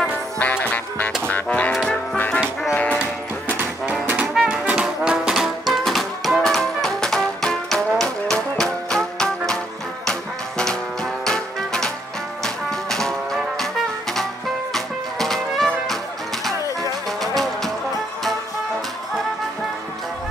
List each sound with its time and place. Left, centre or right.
0.4 s music: centre
3.4 s music: centre
4.3 s music: centre
11.2 s music: centre
17.2 s music: centre